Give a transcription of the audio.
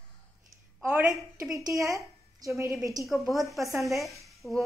और एक एक्टिविटी है जो मेरी बेटी को बहुत पसंद है, वो।